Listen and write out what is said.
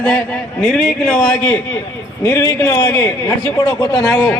ನಿರ್ವಿಘ್ನವಾಗಿ ನಡೆಸಿಕೊಡೋಕೋತ ನಾವು.